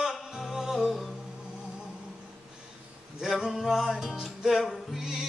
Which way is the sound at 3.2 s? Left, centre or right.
Centre.